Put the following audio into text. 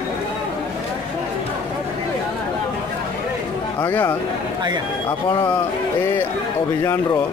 ଆଜ୍ଞା। ଆଜ୍ଞା। ଆପଣ ଏ ଅଭିଯାନର।